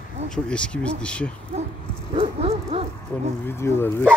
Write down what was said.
Çok eski bir dişi. Onun videoları.